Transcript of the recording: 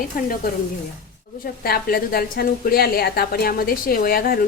थंड करून घेऊया. बघू शकता, आपल्या दुधाला छान उकळी आले. आता आपण यामध्ये शेवया घालून.